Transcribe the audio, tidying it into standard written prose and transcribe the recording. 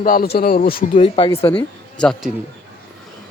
আমরা আলোচনা করব শুধু এই পাকিস্তানি জাতটি নিয়ে।